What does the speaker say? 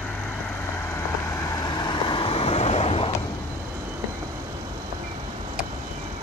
(no speech)